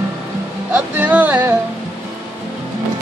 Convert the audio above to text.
Nothing left.